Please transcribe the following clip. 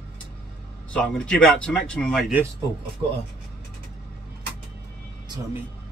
So I'm going to jib out to maximum radius. Oh, I've got to turn me.